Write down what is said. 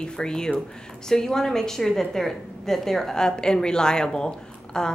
For you. So you want to make sure that they're up and reliable.